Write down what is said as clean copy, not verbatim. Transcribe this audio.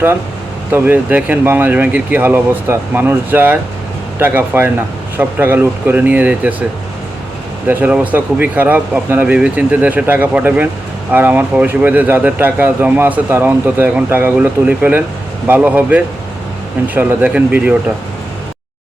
তবে দেখেন বাংলাদেশ ব্যাংকের কী হাল অবস্থা, মানুষ যায় টাকা পায় না, সব টাকা লুট করে নিয়ে যেতেছে। দেশের অবস্থা খুবই খারাপ। আপনারা ভেবেচিন্তে দেশে টাকা পাঠাবেন। আর আমার প্রবাসী ভাইদের যাদের টাকা জমা আছে তারা অন্তত এখন টাকাগুলো তুলে ফেলেন, ভালো হবে ইনশাল্লাহ। দেখেন ভিডিওটা।